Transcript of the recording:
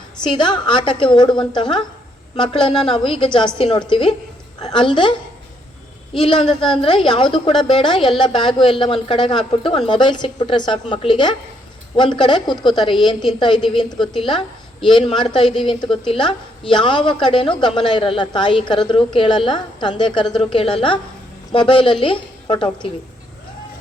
ಸೀದಾ ಆಟಕ್ಕೆ ಓಡುವಂತಹ ಮಕ್ಕಳನ್ನು ನಾವು ಈಗ ಜಾಸ್ತಿ ನೋಡ್ತೀವಿ. ಅಲ್ಲದೆ ಇಲ್ಲ ಅಂತಂದರೆ ಯಾವುದು ಕೂಡ ಬೇಡ, ಎಲ್ಲ ಬ್ಯಾಗು ಎಲ್ಲ ಒಂದು ಕಡೆಗೆ ಹಾಕ್ಬಿಟ್ಟು ಒಂದು ಮೊಬೈಲ್ ಸಿಕ್ಬಿಟ್ರೆ ಸಾಕು ಮಕ್ಕಳಿಗೆ, ಒಂದು ಕಡೆ ಕೂತ್ಕೋತಾರೆ. ಏನು ತಿಂತಾ ಇದ್ದೀವಿ ಅಂತ ಗೊತ್ತಿಲ್ಲ, ಏನು ಮಾಡ್ತಾ ಇದ್ದೀವಿ ಅಂತ ಗೊತ್ತಿಲ್ಲ, ಯಾವ ಕಡೆನೂ ಗಮನ ಇರಲ್ಲ. ತಾಯಿ ಕರೆದ್ರೂ ಕೇಳಲ್ಲ, ತಂದೆ ಕರೆದ್ರೂ ಕೇಳಲ್ಲ, ಮೊಬೈಲಲ್ಲಿ ಹೊರ್ಟೋಗ್ತೀವಿ.